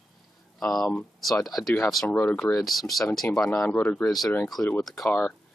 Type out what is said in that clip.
So I do have some RotoGrids, some 17 by 9 RotoGrids that are included with the car.